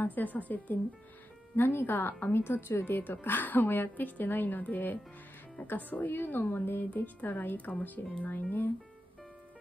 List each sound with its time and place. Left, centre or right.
0.0 s a woman's voice: left
1.6 s speech: left
2.0 s a woman's voice: left
7.2 s a woman's voice: left